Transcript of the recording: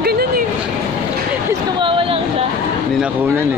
Ganun eh. Tapos kumawa lang siya. Hindi nakunan eh.